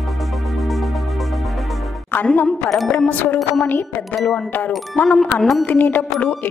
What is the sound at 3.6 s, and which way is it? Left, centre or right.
Speech, left.